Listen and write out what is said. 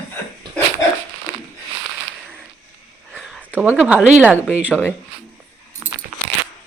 তোমাকে ভালোই লাগবে এইসবে।